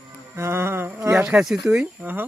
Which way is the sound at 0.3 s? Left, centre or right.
Right.